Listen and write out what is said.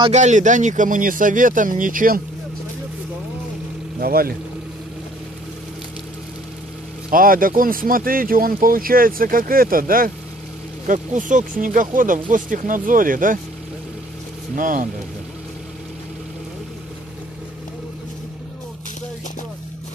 Помогали, да, никому, ни советом, ничем? Давали. А, так он, смотрите, он получается как это, да? Как кусок снегохода в Гостехнадзоре, да? Надо же.